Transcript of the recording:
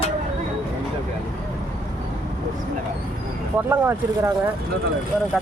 பொடலங்காய் வச்சுருக்குறாங்க. வெறும்.